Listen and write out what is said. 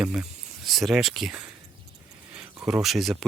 Сережки. Хороший запил.